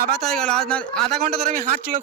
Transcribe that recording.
ব্যথা হয়ে গেল। আধা ঘন্টা ধরে আমি হাঁটছি।